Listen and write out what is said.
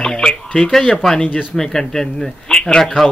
है, ठीक है, ये पानी जिसमें कंटेन रखा।